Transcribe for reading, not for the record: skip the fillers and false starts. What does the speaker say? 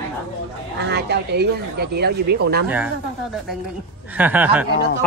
À, chào chị nha, chào chị đâu gì biến còn năm. Dạ. Thôi, đừng đừng. Nó.